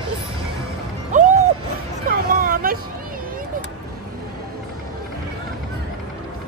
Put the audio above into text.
Oh, come on, machine.